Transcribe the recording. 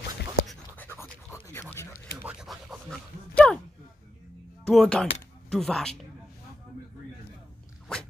Done. Do it again. Too fast.